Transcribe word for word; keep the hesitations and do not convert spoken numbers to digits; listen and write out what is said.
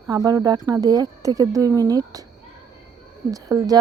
আবারও ডাকনা দিয়ে এক থেকে দুই মিনিট জাল।